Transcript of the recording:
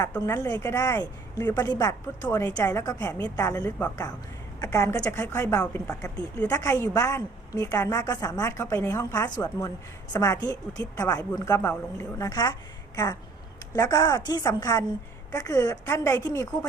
ตรงนั้นเลยก็ได้ หรือปฏิบัติพุทโธในใจแล้วก็แผ่เมตตาระลึกบอกกล่าว อาการก็จะค่อยๆเบาเป็นปกติ หรือถ้าใครอยู่บ้านมีอาการมากก็สามารถเข้าไปในห้องพระสวดมนต์สมาธิอุทิศถวายบุญก็เบาลงเร็วนะคะค่ะ แล้วก็ที่สำคัญก็คือท่านใดที่มีคู่